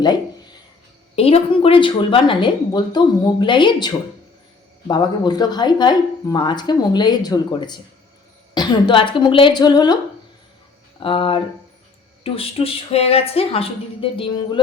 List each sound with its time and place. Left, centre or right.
1.1 s a woman's voice: left
11.0 s speech: left